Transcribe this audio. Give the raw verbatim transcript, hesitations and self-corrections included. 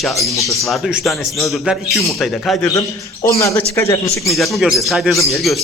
Yumurtası vardı. Üç tanesini öldürdüler. İki yumurtayı da kaydırdım. Onlar da çıkacak mı çıkmayacak mı göreceğiz. Kaydırdığım yeri göstereyim.